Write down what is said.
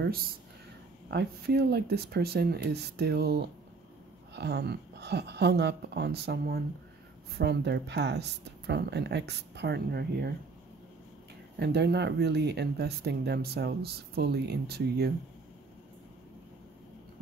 I feel like this person is still hung up on someone from their past, from an ex-partner here. And they're not really investing themselves fully into you.